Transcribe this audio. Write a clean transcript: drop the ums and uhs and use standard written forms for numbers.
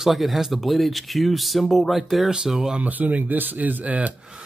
Looks like it has the BladeHQ symbol right there, so I'm assuming this is a